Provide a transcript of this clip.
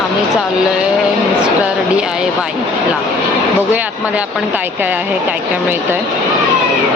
आम्ही चाललोय मिस्टर DIYला. बघूया आतमध्ये आपण काय काय आहे, काय काय मिळतंय.